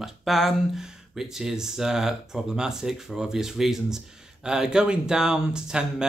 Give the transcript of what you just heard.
Match ban, which is problematic for obvious reasons. Going down to 10 men.